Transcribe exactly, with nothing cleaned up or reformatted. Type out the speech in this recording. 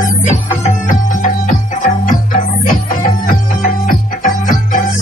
(no speech)